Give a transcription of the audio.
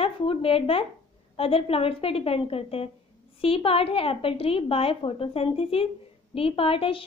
Food made by other plants पे depend करते हैं। सी पार्ट है apple tree by photosynthesis, D part है।